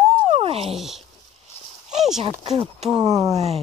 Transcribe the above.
Boy. He's a good boy.